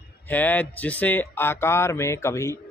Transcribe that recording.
है जिसे आकार में कभी।